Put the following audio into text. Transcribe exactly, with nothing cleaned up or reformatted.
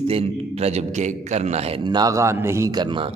दिन रजब के करना है, नागा नहीं करना।